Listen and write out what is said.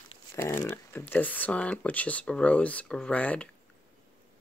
Then this one, which is Rose Red.